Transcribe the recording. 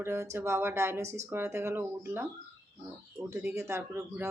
হচ্ছে বাবা ডায়ালিসিস করাতে গেল, উঠলাম, উঠে দিকে তারপরে ঘোরা।